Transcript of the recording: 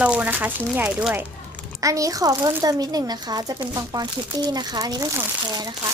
โลนะคะ ชิ้นใหญ่ด้วย อันนี้ขอเพิ่มเติมนิดหนึ่งนะคะ จะเป็นปังปอนคิตตี้นะคะ อันนี้เป็นของแท้นะคะ